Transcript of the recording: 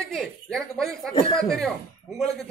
எனக்கு பதில் சத்தியமா தெரியும். உங்களுக்கு.